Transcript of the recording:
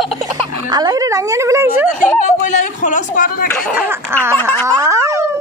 আলহীটো দাঙি আনিবলৈ আহিছো। খৰচ কৰাটো থাকে।